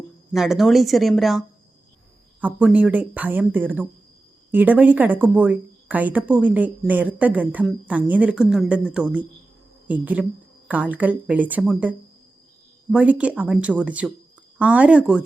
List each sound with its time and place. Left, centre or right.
0.3 s a woman's voice: centre